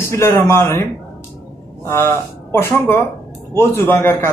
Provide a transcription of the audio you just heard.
বিসমিল্লাহির রহমানির রহিম। প্রসঙ্গ ওযু ভাঙার।